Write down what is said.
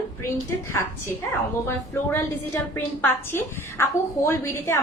প্রিন্টে থাকছে। হ্যাঁ, all over floral digital print পাচ্ছি আপু। হোল বিডিতে।